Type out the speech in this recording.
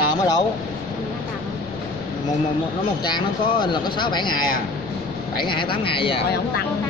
Mới đâu. Nó một trang nó có là có 6-7 ngày à, 7 ngày 8 ngày à. Rồi ông tăng.